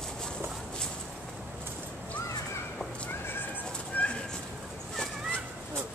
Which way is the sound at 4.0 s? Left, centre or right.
Left.